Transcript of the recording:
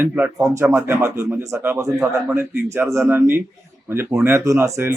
प्लॅटफॉर्मच्या माध्यमातून म्हणजे सकाळपासून साधारणपणे 3-4 जणांनी, म्हणजे पुण्यातून असेल.